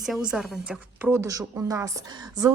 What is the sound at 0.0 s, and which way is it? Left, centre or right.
A woman's voice, centre.